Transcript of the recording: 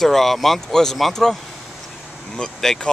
What is it, mantra? They call.